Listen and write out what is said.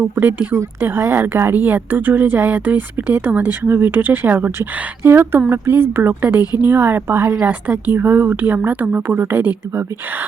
উপরের দিকে উঠতে হয়, আর গাড়ি এত জোরে যায়, এত স্পিডে, তোমাদের সঙ্গে ভিডিওটা শেয়ার করছি। যাই হোক, তোমরা প্লিজ ব্লগটা দেখে নিও, আর পাহাড়ের রাস্তা কীভাবে উঠি আমরা তোমরা পুরোটাই দেখতে পাবে।